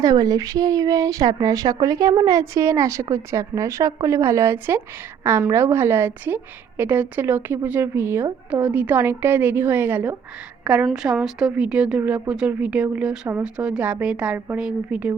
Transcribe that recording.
বলে share events, আপনারা সকলে কেমন আছেন? আশা করছি আপনারা সকলে ভালো আছেন, আমরাও ভালো আছি। এটা হচ্ছে লক্ষ্মী পুজোর ভিডিও। তো দিতে অনেকটাই দেরি হয়ে গেল, কারণ সমস্ত ভিডিও দুর্গা পুজোর ভিডিওগুলো সমস্ত যাবে, তারপরে এই ভিডিও।